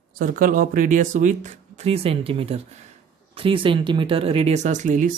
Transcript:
Circle of radius with 3 centimeter, 3 centimeter radius असलेली.